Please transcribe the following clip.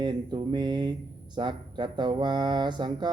นตุ เม สักกัตวา สังฆ